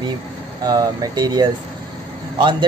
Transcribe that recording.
materials. On the